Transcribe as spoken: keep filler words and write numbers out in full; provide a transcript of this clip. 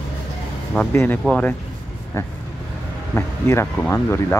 Va bene, cuore? Eh. Beh, mi raccomando, rilassati.